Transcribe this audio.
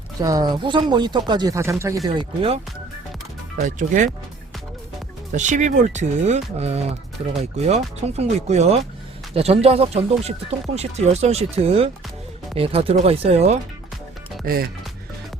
자, 후석 모니터까지 다 장착이 되어 있고요. 자, 이쪽에 자, 12V 들어가 있고요. 송풍구 있고요. 자, 전좌석 전동 시트, 통풍 시트, 열선 시트, 예, 다 들어가 있어요. 예.